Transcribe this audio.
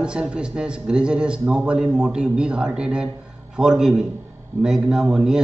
Unselfishness, gregarious, noble in motive, big-hearted and forgiving, magnanimous.